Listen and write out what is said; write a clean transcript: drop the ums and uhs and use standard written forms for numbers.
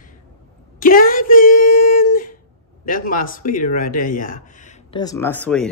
Gavin! That's my sweetie right there, y'all. That's my sweetie.